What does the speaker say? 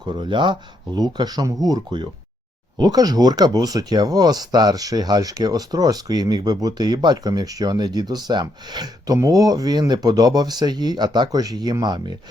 Короля Лукашом Гуркою. Лукаш Гурка був суттєво старший Гальшки Острозької, міг би бути і батьком, якщо не дідусем. Тому він не подобався їй, а також її мамі.